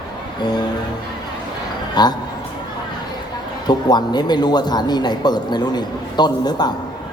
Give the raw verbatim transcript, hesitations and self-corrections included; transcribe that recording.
เออ ฮะ ทุกวันนี้ไม่รู้ว่าสถานีไหนเปิดไม่รู้นี่ ต้นหรือเปล่า